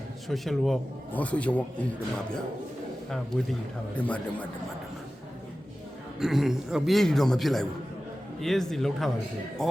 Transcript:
Social work။ ဟော social work ဒီမှာဗျာ။ ဘွဲ့ယူထားပါတယ်။ ဒီမှာဒီမှာဒီမှာဒီမှာ PhD တော့မဖြစ်လိုက်ဘူး။ PhD လုပ်ထားပါတယ်ဗျာ။